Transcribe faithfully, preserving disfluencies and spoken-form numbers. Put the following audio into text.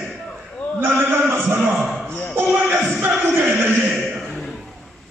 Lalelani bazalwane, uma ke simemukele yena.